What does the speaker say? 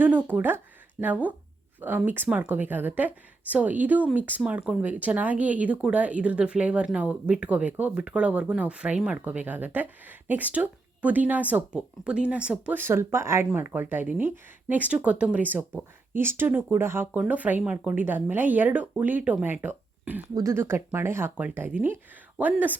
ಇದನ್ನು ಕೂಡ ನಾವು ಮಿಕ್ಸ್ ಮಾಡ್ಕೋಬೇಕಾಗತ್ತೆ. ಸೊ ಇದು ಮಿಕ್ಸ್ ಮಾಡ್ಕೊಂಡ್ಬೇಕು ಚೆನ್ನಾಗಿ. ಇದು ಕೂಡ ಇದ್ರದ್ದು ಫ್ಲೇವರ್ ನಾವು ಬಿಟ್ಕೋಬೇಕು. ಬಿಟ್ಕೊಳ್ಳೋವರೆಗೂ ನಾವು ಫ್ರೈ ಮಾಡ್ಕೋಬೇಕಾಗತ್ತೆ. ನೆಕ್ಸ್ಟು ಪುದೀನ ಸೊಪ್ಪು ಸ್ವಲ್ಪ ಆ್ಯಡ್ ಮಾಡ್ಕೊಳ್ತಾ ಇದ್ದೀನಿ. ನೆಕ್ಸ್ಟು ಕೊತ್ತಂಬರಿ ಸೊಪ್ಪು ಇಷ್ಟನ್ನು ಕೂಡ ಹಾಕ್ಕೊಂಡು ಫ್ರೈ ಮಾಡ್ಕೊಂಡಿದ್ದಾದಮೇಲೆ 2 ಹುಳಿ ಟೊಮ್ಯಾಟೊ ಉದ್ದುದು ಕಟ್ ಮಾಡಿ ಹಾಕ್ಕೊಳ್ತಾ ಇದ್ದೀನಿ. ಒಂದು.